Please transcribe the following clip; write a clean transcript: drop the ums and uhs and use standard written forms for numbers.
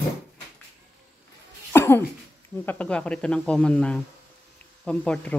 Papagawa ko rito ng common na comfort room.